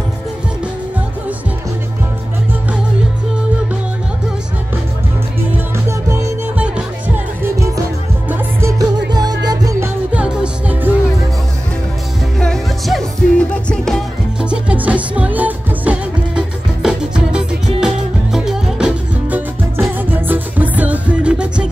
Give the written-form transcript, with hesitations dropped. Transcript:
چرسی بچگه، چقدر چشمایت قشنگه، چرسی چیه یارک. مسافر بچگه.